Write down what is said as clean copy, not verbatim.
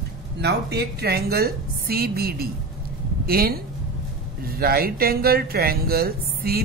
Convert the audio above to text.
Now take triangle CBD. In right angle triangle